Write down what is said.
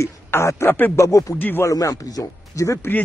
à attraper Gbagbo pour dire qu'ils vont le mettre en prison. Je vais prier.